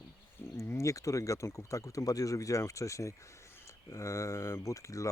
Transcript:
niektórych gatunków ptaków, tym bardziej, że widziałem wcześniej budki dla